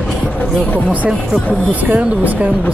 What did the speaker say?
Eu, como sempre, procuro, buscando, buscando, buscando.